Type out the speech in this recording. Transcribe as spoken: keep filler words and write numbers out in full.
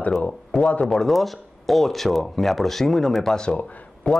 cuatro por dos, ocho. Me aproximo y no me paso.